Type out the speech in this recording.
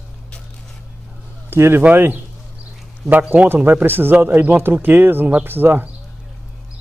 Que ele vai dar conta, não vai precisar aí de uma truqueza, não vai precisar.